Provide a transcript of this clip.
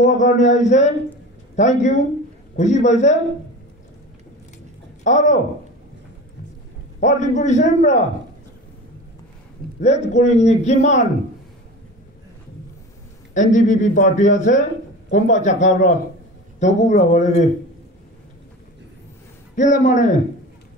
Karne ahise, thank you, khushi paise. Aro party president pra lead kuri kene kiman NDPP party ase, kunba jaga pra, Tobu pra hoile bi. Kile mane,